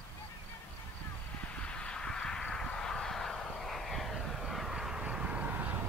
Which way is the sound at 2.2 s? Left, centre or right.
Centre.